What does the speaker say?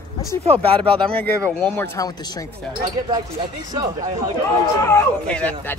I actually felt bad about that. I'm going to give it one more time with the strength test. I'll get back to you. I think so. I'll get back to you. Okay, that.